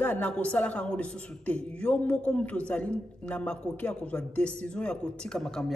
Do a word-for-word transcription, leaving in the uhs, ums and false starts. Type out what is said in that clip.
Nakosalaka yango lisusu te. Yo moko moto ozali na makoki ya kozwa décision ya kotika makambo.